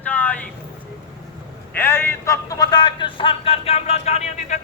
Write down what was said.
চাই। এই তত্ত্বাবধায়ক সরকারকে আমরা জানিয়ে দিতে।